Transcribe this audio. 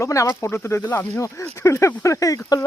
মানে আমার ফটো তুলে দিল, আমিও তুলে পরে এই করলাম।